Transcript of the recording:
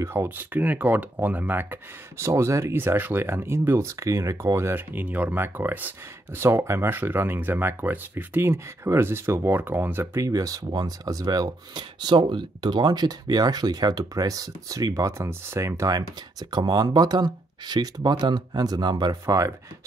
How to screen record on a Mac. So there is actually an inbuilt screen recorder in your macOS. So I'm actually running the macOS 15, however this will work on the previous ones as well. So to launch it, we actually have to press three buttons at the same time: the command button, shift button and the number 5.